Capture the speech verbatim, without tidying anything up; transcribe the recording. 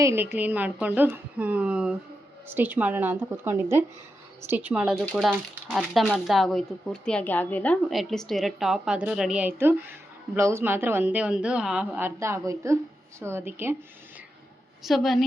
ಇಲ್ಲಿ ಕ್ಲೀನ್ ಮಾಡಿಕೊಂಡು ಸ್ಟಿಚ್ ಮಾಡೋಣ ಅಂತ ಕೂತ್ಕೊಂಡಿದ್ದೆ. ಸ್ಟಿಚ್ ಮಾಡೋದು ಕೂಡ ಅರ್ಧಂಬರ್ಧ ಆಗೋಯಿತು, ಪೂರ್ತಿಯಾಗಿ ಆಗಲಿಲ್ಲ. ಅಟ್ಲೀಸ್ಟ್ ಎರಡು ಟಾಪ್ ಆದರೂ ರೆಡಿ ಆಯಿತು. ಬ್ಲೌಸ್ ಮಾತ್ರ ಒಂದೇ ಒಂದು ಅರ್ಧ ಆಗೋಯಿತು. ಸೊ ಅದಕ್ಕೆ ಸೊ ಬನ್ನಿ.